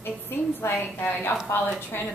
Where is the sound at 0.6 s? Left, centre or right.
Left.